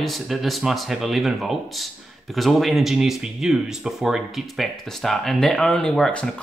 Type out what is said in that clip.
That this must have 11 volts because all the energy needs to be used before it gets back to the start. And that only works in a